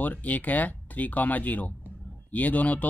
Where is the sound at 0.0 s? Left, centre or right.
Left.